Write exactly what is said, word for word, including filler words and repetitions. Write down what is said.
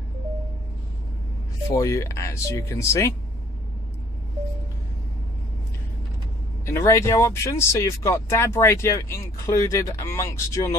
for you, as you can see. In the radio options, so you've got D A B radio included amongst your